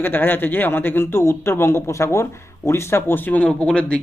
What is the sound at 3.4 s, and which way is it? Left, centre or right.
Speech, centre.